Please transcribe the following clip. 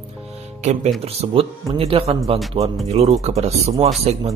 Kempen tersebut menyediakan bantuan menyeluruh kepada semua segmen.